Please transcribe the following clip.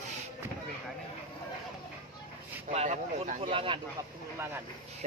มาครับ คนลางานดูครับ คนลางานดู